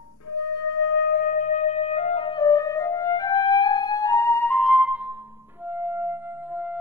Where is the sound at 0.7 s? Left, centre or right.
Left; by 5.1 s centre.